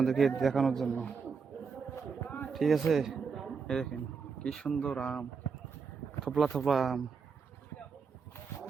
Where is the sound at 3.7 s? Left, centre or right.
Centre.